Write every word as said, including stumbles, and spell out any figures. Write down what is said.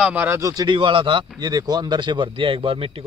हमारा जो चिड़ी वाला था ये देखो अंदर से भर दिया एक बार मिट्टी को।